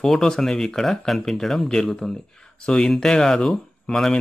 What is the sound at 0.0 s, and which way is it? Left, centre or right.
Speech, centre.